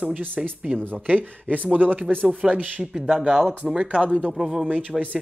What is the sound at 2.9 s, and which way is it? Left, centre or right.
Speech, centre.